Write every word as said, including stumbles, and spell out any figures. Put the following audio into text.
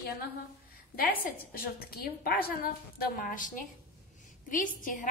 десять жовтків, бажано домашніх, двісті грамів.